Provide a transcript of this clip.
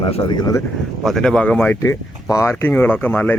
സാധിക്കുന്നത്. അപ്പോൾ അതിന്റെ ഭാഗമായിട്ട് പാർക്കിങ്ങുകളൊക്കെ നല്ല